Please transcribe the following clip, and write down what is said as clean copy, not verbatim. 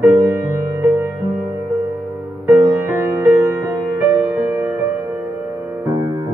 (no speech)